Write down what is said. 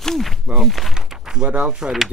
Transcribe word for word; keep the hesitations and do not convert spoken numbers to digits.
Well, what I'll try to do.